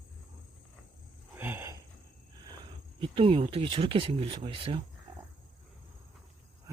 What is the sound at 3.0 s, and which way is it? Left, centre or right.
Speech, centre.